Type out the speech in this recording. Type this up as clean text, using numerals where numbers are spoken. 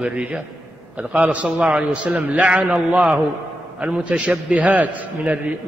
بالرجال. قد قال صلى الله عليه وسلم: لعن الله المتشبهات من.